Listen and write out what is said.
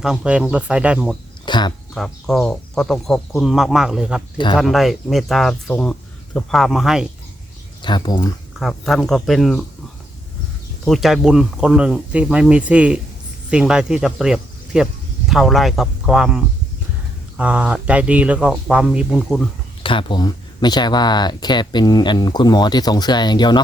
ทางเพลงรถไฟได้หมด ครับ ครับก็ต้องขอบคุณมาก ๆ เลยครับ ที่ ครับ ท่านได้เมตตาส่งเสื้อผ้ามาให้ ครับผม ครับ ท่านก็เป็นผู้ใจบุญคนหนึ่งที่ไม่มีที่สิ่งใดที่จะเปรียบเทียบเท่าไรกับความใจดีแล้วก็ความมีบุญคุณ ครับผม ไม่ใช่ว่าแค่เป็นอันคุณหมอที่ส่งเสื้ออย่างเดียวเนาะ